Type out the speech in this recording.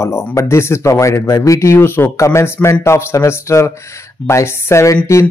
But this is provided by VTU. So commencement of semester by 17th.